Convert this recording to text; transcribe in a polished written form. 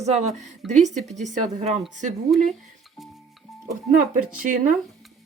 Сказала 250 грам цибулі, одна перчина.